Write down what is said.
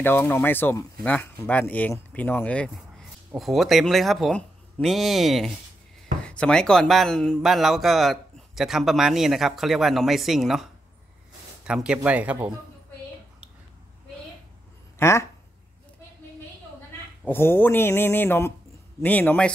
ดองหน่อไม้ส้มนะบ้านเองพี่น้องเอ้ย โอ้โหเต็มเลยครับผม นี่ สมัยก่อนบ้านเราก็จะทำประมาณนี้นะครับเขาเรียกว่าหน่อไม้ซิ่งเนาะ ทำเก็บไว้ครับผม ฮะ โอ้โหนี่หน่อไม้